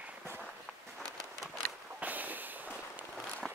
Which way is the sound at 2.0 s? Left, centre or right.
Right.